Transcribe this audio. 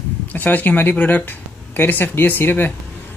अच्छा, आज की हमारी प्रोडक्ट कैरिसेफ DS syrup है।